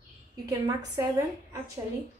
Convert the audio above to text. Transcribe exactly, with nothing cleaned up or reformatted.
You can mark seven actually.